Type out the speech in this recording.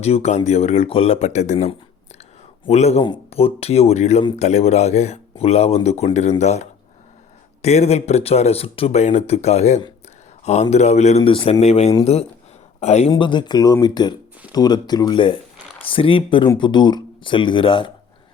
ராஜீவ்காந்தி அவர்கள் கொல்லப்பட்ட தினம். உலகம் போற்றிய ஒரு இளம் தலைவராக உலா வந்து கொண்டிருந்தார். தேர்தல் பிரச்சார சுற்றுப்பயணத்துக்காக ஆந்திராவிலிருந்து சென்னை வந்து 50 கிலோமீட்டர் தூரத்தில் உள்ள ஸ்ரீபெரும்புதூர் செல்கிறார்.